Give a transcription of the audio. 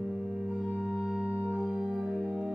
(no speech)